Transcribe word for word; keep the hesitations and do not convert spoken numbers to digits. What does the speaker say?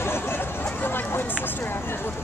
Feel like when Sister Act.